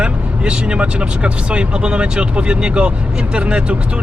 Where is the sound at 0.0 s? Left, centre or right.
Right.